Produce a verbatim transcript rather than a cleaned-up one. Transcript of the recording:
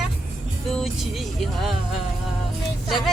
ซูชิฮะ